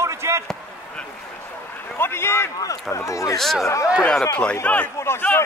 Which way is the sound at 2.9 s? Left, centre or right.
Left.